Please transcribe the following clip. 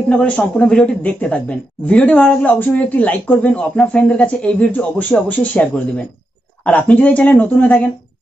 না করে সম্পূর্ণ ভিডিওটি দেখতে থাকবেন। ভিডিওটি ভালো লাগলে অবশ্যই ভিডিওটি লাইক করবেন ও আপনার ফ্রেন্ডদের কাছে এই ভিডিওটি অবশ্যই অবশ্যই শেয়ার করে দেবেন। আর আপনি যদি এই চ্যানেল নতুন হয়ে থাকেন,